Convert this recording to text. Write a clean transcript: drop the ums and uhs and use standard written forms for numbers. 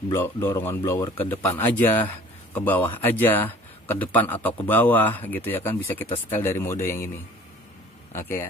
Dorongan blower ke depan aja, ke bawah aja, ke depan atau ke bawah gitu ya kan, bisa kita setel dari mode yang ini. Oke ya.